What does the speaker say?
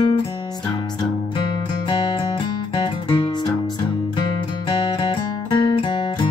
Stop, stop. Stop, stop.